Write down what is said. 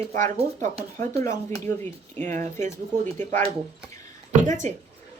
পারবো, তখন হয়তো লং ভিডিও ফেসবুকেও দিতে পারবো, ঠিক আছে?